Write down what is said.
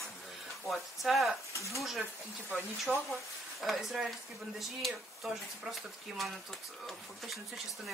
От, це дуже, типу, нічого. Ізраїльські бандажі теж, це просто такі в мене тут фактично цю частину.